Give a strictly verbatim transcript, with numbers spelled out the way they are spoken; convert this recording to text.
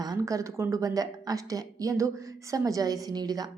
ನಾನು ಕರೆದುಕೊಂಡು ಬಂದೆ ಅಷ್ಟೇ ಎಂದು ಸಮಜಾಯಿಸಿ ನೀಡಿದ.